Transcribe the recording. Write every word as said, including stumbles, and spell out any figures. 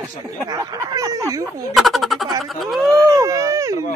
Ay, pogi-pogi pare ko.